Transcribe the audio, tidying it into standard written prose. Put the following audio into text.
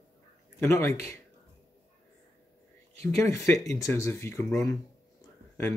And not like, you can get fit in terms of you can run and